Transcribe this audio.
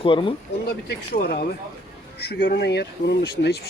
Var mı? Onda bir tek şu var abi. Şu görünen yer. Bunun dışında hiçbir